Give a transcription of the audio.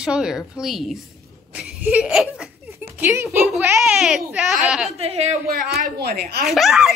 Show her, please. It's getting me wet. I put the hair where I want it.